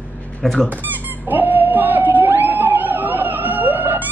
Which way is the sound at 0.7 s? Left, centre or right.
Right.